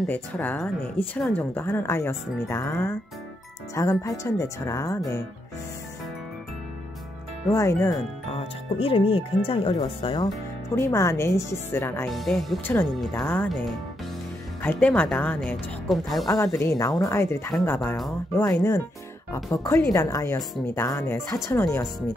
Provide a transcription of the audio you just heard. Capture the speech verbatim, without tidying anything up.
대철화, 네, 이천 원 정도 하는 아이였습니다. 작은 팔천 대철화, 네. 요 아이는 어, 조금 이름이 굉장히 어려웠어요. 토리마넨시스란 아이인데 육천 원입니다. 네. 갈 때마다 네, 조금 다른 아가들이 나오는 아이들이 다른가 봐요. 요 아이는 어, 버클리란 아이였습니다. 네, 사천 원이었습니다.